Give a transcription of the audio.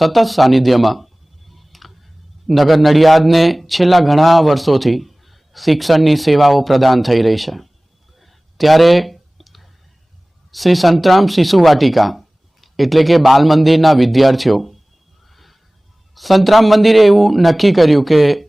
સતત સાનિધ્યમાં નગર નડિયાદને છેલ્લા ઘણા વર્ષોથી શિક્ષણની સેવાઓ પ્રદાન થઈ રહી છે. ત્યારે શ્રી સંતરામ શિશુ વાટિકા એટલે કે બાલ મંદિરના વિદ્યાર્થીઓ, સંતરામ મંદિરે એવું નક્કી કર્યું કે